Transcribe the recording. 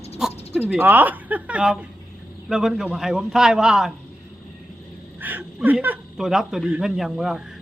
จังซี่ อ๋อ ครับ แล้วเพิ่นก็มาให้ผมทายว่า อีตัวดับตัวดีแม่นหยังวะ